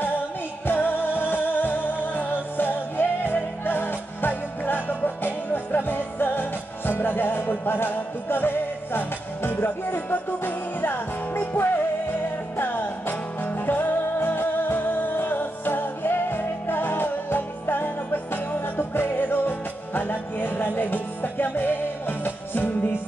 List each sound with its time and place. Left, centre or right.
0.7 s music: left